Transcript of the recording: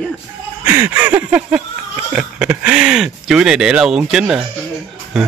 Chuối này để lâu cũng chín à.